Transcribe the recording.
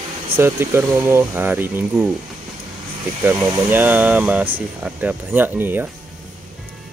Stiker Momo hari Minggu. Stiker Momonya masih ada banyak ini ya.